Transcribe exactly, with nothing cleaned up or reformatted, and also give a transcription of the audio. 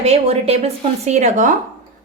ஒரு table spoon சீரகம்.